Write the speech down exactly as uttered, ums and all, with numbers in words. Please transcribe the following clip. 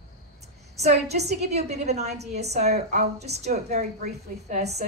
So just to give you a bit of an idea, so I'll just do it very briefly first. So.